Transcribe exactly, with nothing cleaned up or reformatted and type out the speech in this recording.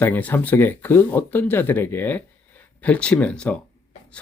땅의 삶 속에 그 어떤 자들에게 펼치면서.